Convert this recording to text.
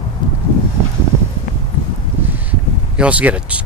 You also get a